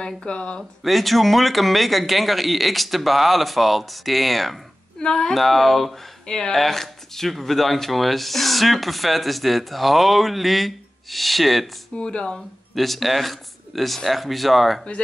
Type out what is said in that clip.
My god. Weet je hoe moeilijk een Mega Gengar EX te behalen valt? Damn. Nou, echt super bedankt, jongens. Super vet is dit. Holy shit. Hoe dan? Dit is echt bizar. We